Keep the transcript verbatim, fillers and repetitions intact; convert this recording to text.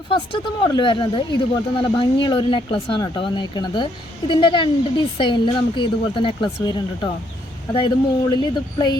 ഫസ്റ്റത്തെ മോഡൽ വരുന്നത് ഇതുപോലത്തെ നല്ല ഭംഗിയുള്ള ഒരു നെക്ലസ് ആണ് കേട്ടോ വന്നേക്കണത്. ഇതിന്റെ രണ്ട് ഡിസൈനിൽ നമുക്ക് ഇതുപോലത്തെ നെക്ലസ് വരുന്നുണ്ട് കേട്ടോ. അതായത് മുകളിൽ ഇത് പ്ലെയിൻ.